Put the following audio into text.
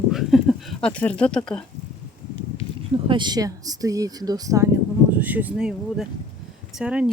А тверда така. Ну, хай ще стоїть до останнього, може, щось з неї буде. Ця раніше.